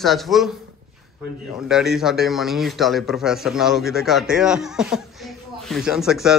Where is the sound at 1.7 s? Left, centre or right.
Centre.